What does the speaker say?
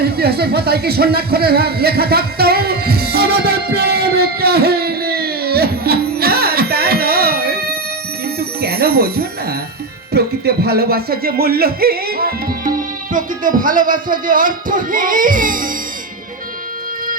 ইতিহাসের পাতায় কি স্বর্ণাক্ষরে লেখা থাকতো আমাদের প্রেম কাহিনী? না, তা নয়। কিন্তু কেন বোঝো না, প্রকৃত ভালোবাসা যে মূল্যহীন, প্রকৃত ভালোবাসা যে অর্থহীন।